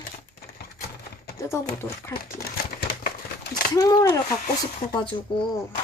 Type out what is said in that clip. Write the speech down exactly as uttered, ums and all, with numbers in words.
뜯어보도록 할게요. 생머리를 갖고 싶어가지고.